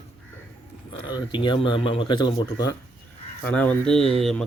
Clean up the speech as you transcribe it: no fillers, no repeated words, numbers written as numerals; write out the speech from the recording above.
அது திங்காமல் மக்காச்சோளம் போட்டிருக்கோம். ஆனால் வந்து.